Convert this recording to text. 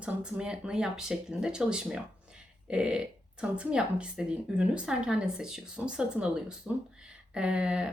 Tanıtımını yap şeklinde çalışmıyor. Tanıtım yapmak istediğin ürünü sen kendin seçiyorsun, satın alıyorsun.